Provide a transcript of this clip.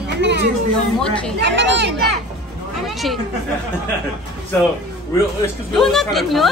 Mochi. Mochi. So, it's because we always try to Donut din yun?